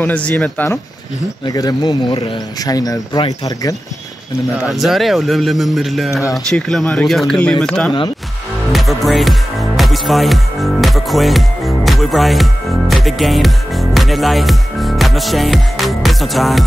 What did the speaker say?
እዚህ የመጣ ነው። ነገ ደግሞ more shine bright አድርገን እንመጣለን። ዛሬ ያው ለልምምድ ለ check ለማድረግ ያክል ነው የመጣ ነው። ምናምን። Never break, always fight, never quit, do it right, play the game, win it life, have no shame, there's no time.